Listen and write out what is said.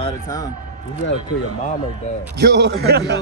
Lot of time. You gotta kill your mom or dad. Yo.